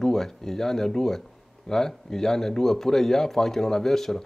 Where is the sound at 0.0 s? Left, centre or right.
Centre.